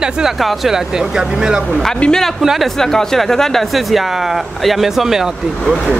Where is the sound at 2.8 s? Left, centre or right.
Centre.